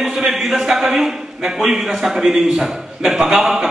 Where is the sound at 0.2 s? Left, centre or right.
Centre.